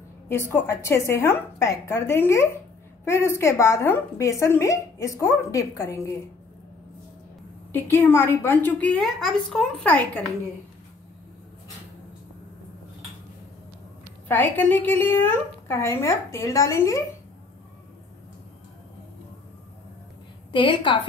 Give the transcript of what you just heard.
इसको अच्छे से हम पैक कर देंगे। फिर उसके बाद हम बेसन में इसको डिप करेंगे। टिक्की हमारी बन चुकी है। अब इसको हम फ्राई करेंगे। फ्राई करने के लिए हम कढ़ाई में अब तेल डालेंगे। तेल काफी